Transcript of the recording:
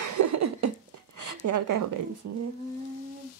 柔らかい方がいいですね。